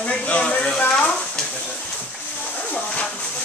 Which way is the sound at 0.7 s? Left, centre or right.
Left.